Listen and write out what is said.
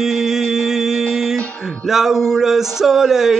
Là où le soleil.